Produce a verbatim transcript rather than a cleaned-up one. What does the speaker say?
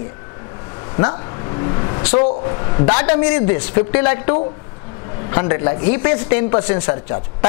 है ना। So that Amir is this fifty lakh to hundred lakh, he pays ten percent surcharge.